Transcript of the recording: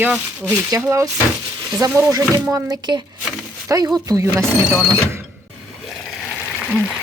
Я витягла ось заморожені манники та й готую на сніданок.